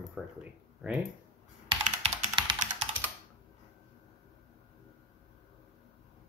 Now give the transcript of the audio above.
Correctly, right?